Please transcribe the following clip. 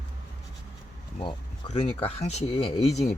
뭐 그러니까 항시 aging이.